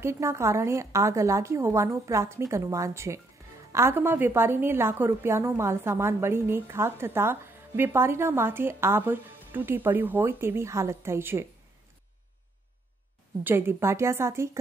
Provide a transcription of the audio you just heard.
સર્કિટના કારણે આગ લાગી હોવાનું પ્રાથમિક અનુમાન છે. આગમાં વેપારીને લાખો રૂપિયાનો માલસામાન બળીને ખાખ થતા વેપારીના માથે આભ તૂટી પડ્યું હોય તેવી હાલત થઈ છે. જયદીપ ભાટિયા સાથે.